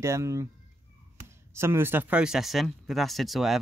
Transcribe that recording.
Some of your stuff processing with acids or whatever.